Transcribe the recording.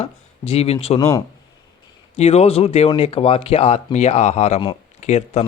జీవించును. ఈరోజు దేవుని యొక్క వాక్య ఆత్మీయ ఆహారము కీర్తన.